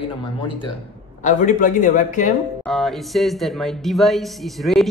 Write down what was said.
On my monitor. I've already plugged in the webcam. It says that my device is ready.